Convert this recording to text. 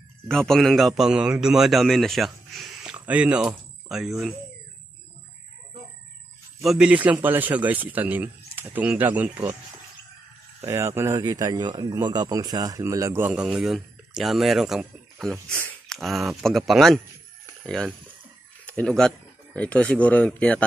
Gapang ng gapang, dumadami na siya. Ayun na oh. Ayun. Mabilis lang pala siya guys itanim. Itong dragon fruit. Kaya kung nakikita nyo, gumagapang siya, lumalago hanggang ngayon. Kaya mayroon kang ano, pagapangan. Ayan. Yung ugat. Ito siguro yung tinatawag.